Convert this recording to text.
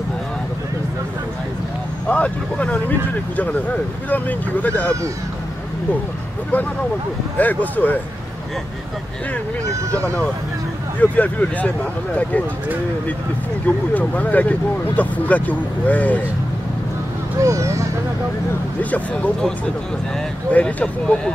Ah, tulikuwa na mimi ndio nilikuja nayo. Nilikuja mingi wakati abu. Oh, hapana. Eh, goso eh. Hii mimi nilikuja nao. Hiyo pia vile ulisema target. Nifunge huko juu target. Mtu afungake huko eh. Nishafunga huko juu. Eh, nishafunga huko.